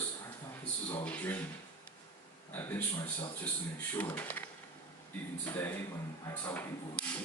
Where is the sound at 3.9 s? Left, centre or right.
Centre.